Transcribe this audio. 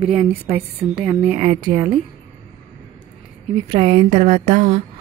Biryani spices ఉంటాయి అన్నీ add చేయాలి. ఇవి ఫ్రై అయిన తర్వాత.